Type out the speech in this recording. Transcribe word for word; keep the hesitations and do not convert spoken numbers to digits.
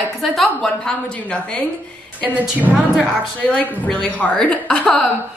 Because I thought one pound would do nothing, and the two pounds are actually like really hard. Um,